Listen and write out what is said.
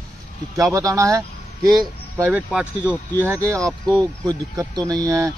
कि क्या बताना है कि प्राइवेट पार्ट्स की जो होती है कि आपको कोई दिक्कत तो नहीं है।